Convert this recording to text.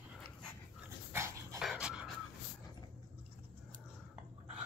(no speech)